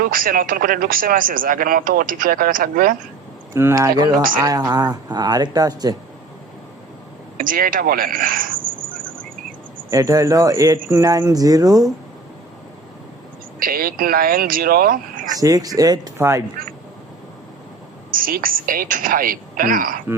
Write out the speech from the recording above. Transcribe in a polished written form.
ঢুকছে, নতুন করে ঢুকছে মেসেজ, আগের মতো ওটিপি আকারে থাকবে? না, আগের ঢুকছে? আরেকটা আসছে। জি, এটা বলেন। এটা হলো 890 890 685। 685, তাই না? হুম।